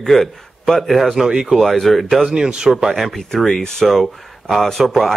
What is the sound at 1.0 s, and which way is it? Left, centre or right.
Speech, centre.